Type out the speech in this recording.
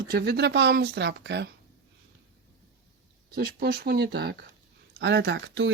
Wydrapałam zdrapkę. Coś poszło nie tak. Ale tak, tu.